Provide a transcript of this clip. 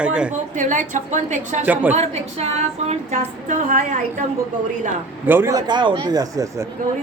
काय काय? भोग ठेवलाय 56 पेक्षा 56. 100 पेक्षा पण जास्त हाय आयटम गौरीला. गौरीला काय आवडतं जास्त जास्त? गौरी.